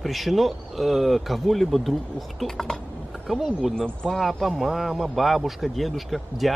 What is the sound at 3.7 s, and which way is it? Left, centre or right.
Speech, centre.